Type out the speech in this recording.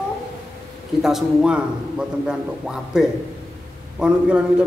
Kita semua, mboten tok kabeh. Wa nutqi lan ngucap.